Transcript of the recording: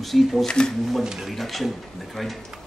See positive movement in the reduction in the crime.